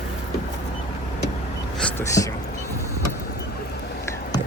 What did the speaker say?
107.